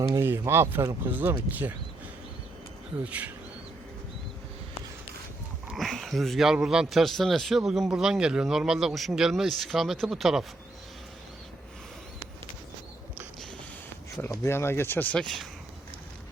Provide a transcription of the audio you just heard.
İyiyim. Aferin kızım. 2 3. Rüzgar buradan tersten esiyor. Bugün buradan geliyor. Normalde kuşun gelme istikameti bu taraf. Şöyle bu yana geçersek.